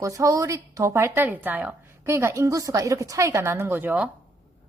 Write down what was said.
서울이 더 발달했잖아요. 그러니까 인구수가 이렇게 차이가 나는 거죠.